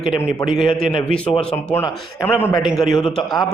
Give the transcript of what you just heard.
Wicket એમની પડી ગઈ હતી અને 20 ઓવર સંપૂર્ણ એમણે પણ બેટિંગ કર્યું હતું. તો આ